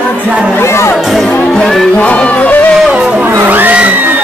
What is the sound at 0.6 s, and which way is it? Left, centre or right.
Speech, left.